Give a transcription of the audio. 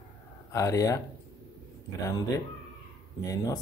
Área grande menos.